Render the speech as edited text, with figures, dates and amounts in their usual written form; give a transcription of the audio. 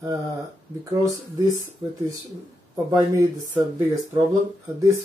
Because this, what is by me, it's the biggest problem. This